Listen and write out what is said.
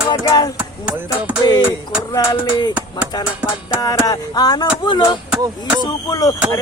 ముస్తఫే కుర్రాళ్ళే మతన పడ్డారా ఆ నవ్వులు ఈ సూపులు.